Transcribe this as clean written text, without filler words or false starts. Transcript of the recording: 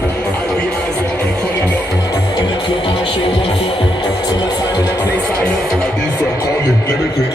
I-B-I-Z-A calling up. In the club, I shake one foot. Summertime in the place I love. I be from calling, let me pick.